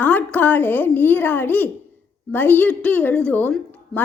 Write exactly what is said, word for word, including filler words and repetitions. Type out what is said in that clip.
நாட்காலே நீராடி மையிட்டு எழுதோம்.